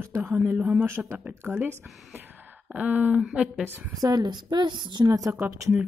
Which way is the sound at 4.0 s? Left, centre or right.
Right.